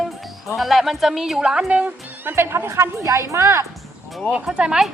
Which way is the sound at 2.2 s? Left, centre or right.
Right.